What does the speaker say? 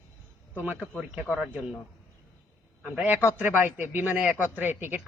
তোমাকে পরীক্ষা করার জন্য আমরা একত্রে বাড়িতে বিমানে একত্রে টিকিট।